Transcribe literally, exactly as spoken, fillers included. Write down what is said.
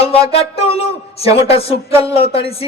గట్టులు చెమట సుక్కల్లో తడిసి.